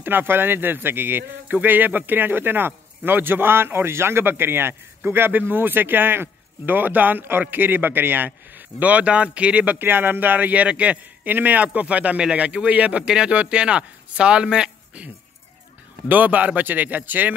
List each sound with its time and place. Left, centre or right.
0.0 s a man's voice: right
9.8 s a man's voice: right
13.0 s a man's voice: centre
16.1 s a man's voice: right